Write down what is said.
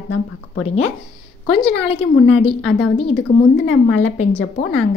தான் பார்க்க போகிறீங்க. கொஞ்ச நாளைக்கு முன்னாடி, அதாவது இதுக்கு முந்தின மழை பெஞ்சப்போ நாங்கள்